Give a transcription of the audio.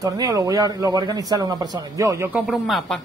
Torneo lo voy a organizar a una persona. Yo compro un mapa.